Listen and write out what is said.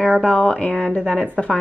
Marabelle, and then it's the final